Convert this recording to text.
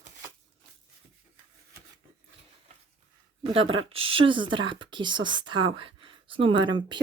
Dobra, trzy zdrapki zostały. Z numerem